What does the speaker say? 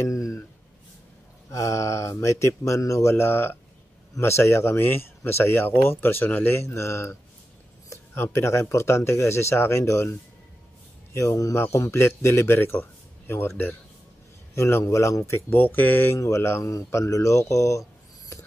May tip man na wala, masaya kami. Masaya ako personally na ang pinaka-importante kasi sa akin doon, yung ma-complete delivery ko, yung order. Yun lang, walang fake booking, walang panluloko.